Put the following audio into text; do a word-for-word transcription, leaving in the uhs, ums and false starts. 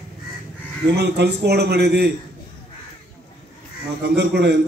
మిమ్మల్ని కలుసుకోవడం అనేది మాకందరు కూడా.